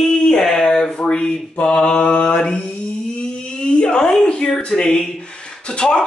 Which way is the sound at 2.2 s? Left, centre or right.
Left.